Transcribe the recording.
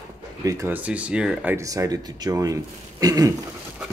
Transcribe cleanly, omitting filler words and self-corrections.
Because this year I decided to join.